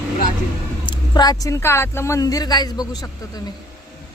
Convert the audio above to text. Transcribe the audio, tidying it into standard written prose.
प्राचीन काळातलं मंदिर गाईज बघू शकता तुम्ही.